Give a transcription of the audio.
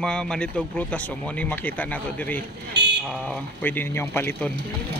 Mamalit og prutas, so mo ni makita nato diri, pwede ninyong paliton.